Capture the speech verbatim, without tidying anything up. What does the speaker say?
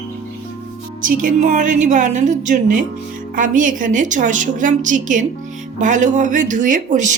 Chicken মহারানি বানানোর জন্যে আমি এখানে ছয়শো গ্রাম চিকেন ভালোভাবে ধুয়ে পরিষ্কার।